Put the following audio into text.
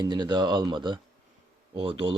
Kendini daha almadı. O dolu.